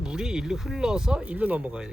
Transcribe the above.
물이 일로 흘러서 일로 넘어가야 돼.